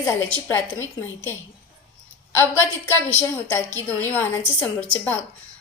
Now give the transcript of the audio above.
झाल्याची प्राथमिक माहिती आहे. अपघात इतका भीषण होता की दोन्ही वाहनांचे समोरचे भाग.